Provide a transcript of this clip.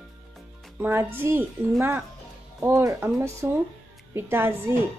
ꯃꯥꯖꯤ, ꯏꯃꯥ, और, ꯑꯃꯁꯨꯡ, ꯄꯤꯇꯥꯖꯤ,